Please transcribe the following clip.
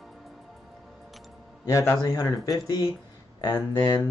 Yeah, 1,850. And then